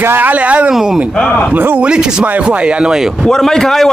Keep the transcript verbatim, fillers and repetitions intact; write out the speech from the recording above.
Cali Aadan Muumin muxuu weli Kismaayo ku hayaa nimayo? War maykahay.